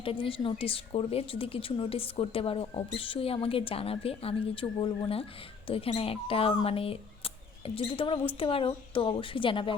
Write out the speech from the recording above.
একটা জিনিস নোটিস করবে, যদি কিছু নোটিস করতে পারো অবশ্যই আমাকে জানাবে, আমি কিছু বলবো না। তো এখানে একটা মানে যদি তোমরা বুঝতে পারো তো অবশ্যই জানাবে।